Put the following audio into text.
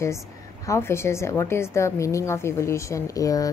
How fishes, what is the meaning of evolution?